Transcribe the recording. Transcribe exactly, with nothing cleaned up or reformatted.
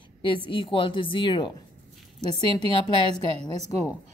is equal to zero. The same thing applies, guys. Let's go.